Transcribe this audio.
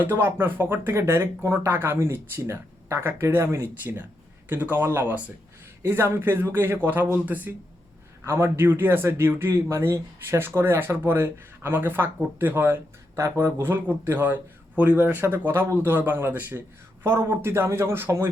হয়তোবা আপনার পকেট থেকে ডাইরেক্ট কোনো টাকা আমি নিচ্ছি না, টাকা কেড়ে আমি নিচ্ছি না, কিন্তু আমার লাভ আছে। এই যে আমি ফেসবুকে এসে কথা বলতেছি, আমার ডিউটি আছে, ডিউটি মানে শেষ করে আসার পরে আমাকে ফাঁক করতে হয়, তারপরে গোসল করতে হয়, পরিবারের সাথে কথা বলতে হয় বাংলাদেশে। পরবর্তীতে আমি যখন সময়